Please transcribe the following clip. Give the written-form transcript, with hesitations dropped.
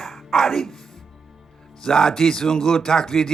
Arif. Zati Sungur taklidi.